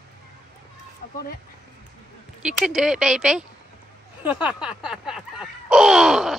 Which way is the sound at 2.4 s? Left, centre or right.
Centre.